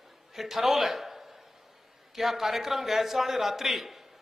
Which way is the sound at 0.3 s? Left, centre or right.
Centre.